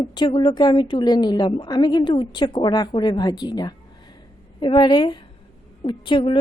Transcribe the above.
উচ্ছেগুলোকে আমি তুলে নিলাম। আমি কিন্তু উচ্ছে কড়া করে ভাজি না। এবারে উচ্ছেগুলো।